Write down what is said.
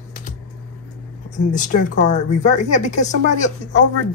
And the Strength card revert. Yeah, because somebody over.